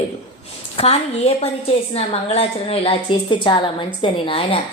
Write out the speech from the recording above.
కానీ ఏ పని చేసినా మంగళాచరణం ఇలా చేస్తే చాలా మంచిదని నాయన.